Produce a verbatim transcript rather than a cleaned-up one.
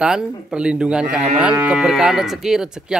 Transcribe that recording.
Perlindungan, keamanan, keberkahan rezeki, rezeki.